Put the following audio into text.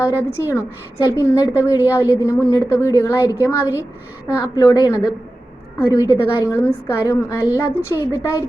അവരത് ചെയ്യണം. ചിലപ്പോൾ ഇന്നെടുത്ത വീഡിയോ ആവില്ല, ഇതിന് മുന്നെടുത്ത വീഡിയോകളായിരിക്കും അവർ അപ്ലോഡ് ചെയ്യണത്. അവർ വീട്ടിലത്തെ കാര്യങ്ങളും നിസ്കാരവും എല്ലാതും ചെയ്തിട്ടായിരിക്കും.